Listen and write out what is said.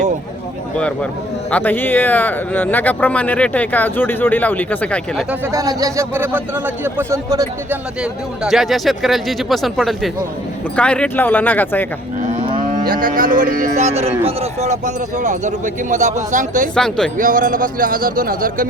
बर बर आता ही नगाप्रमाणे रेट आहे का जोडी जोडी लावली, कसं काय केलं? तसं काय ना, ज्या शेतकरी पत्राला जे पसंत पडेल ते त्यांना ते देऊन टाका. ज्या ज्या शेतकऱ्याला जी जी पसंत पडेल ते. मग काय रेट लावला नगाचा एका? एका कालवडीची साधारण 15-16, 15-16 हजार रुपये किंमत आपण सांगतोय. सांगतोय. व्यवहाराला बसले 1000-2000 कमी.